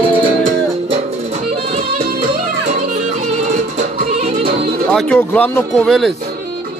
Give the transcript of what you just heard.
Ake o glavno ko Veles.